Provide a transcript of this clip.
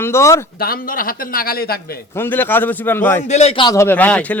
দাম দর হাতের নাগালেই থাকবে। ফোন দিলে কাজ হবে সুফিয়ান ভাই। ফোন দিলেই কাজ হবে ভাই। ঠেলে।